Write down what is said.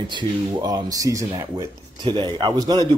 To season that with today. I was going to do